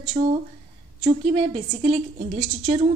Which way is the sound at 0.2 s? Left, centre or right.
Right.